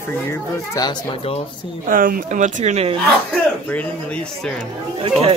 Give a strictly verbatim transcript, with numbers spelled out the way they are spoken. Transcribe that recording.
For yearbook to ask my golf team. Um, and what's your name? Braden Lee Stern. Okay.